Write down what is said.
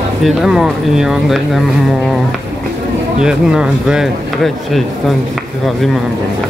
Idemo i onda idemo jedna, dve, treće i stanice silazimo na Bundek.